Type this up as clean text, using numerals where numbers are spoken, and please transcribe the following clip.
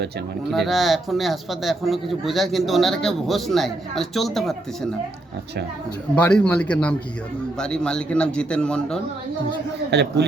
পাচ্ছেন, মানে কি? ওনারা এখন হাসপাতালে এখনো কিছু বোঝায়, কিন্তু ওনারা কেউ হোশ নাই, মানে চলতে পারতেছে না। আচ্ছা। বাড়ির মালিকের নাম কি দাদা? বাড়ির মালিকের নাম জিতেন মণ্ডল। আচ্ছা, পুলিশ।